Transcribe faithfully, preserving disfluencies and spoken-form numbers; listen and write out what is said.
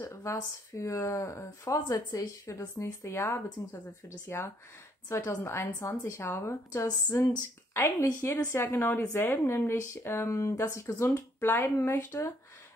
Was für Vorsätze ich für das nächste Jahr beziehungsweise für das Jahr zweitausendeinundzwanzig habe. Das sind eigentlich jedes Jahr genau dieselben, nämlich, ähm, dass ich gesund bleiben möchte.